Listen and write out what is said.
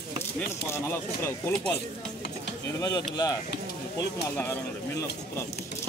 மீன் நல்லா சூப்பராக இருக்கும், கொழுப்பாக இருக்கும். இந்த மாதிரி வருதுல்ல, இந்த கொழுப்பு நாள் தான், வேறு ஒன்றும் இல்லை. மீன்லாம் சூப்பராக இருக்கும்.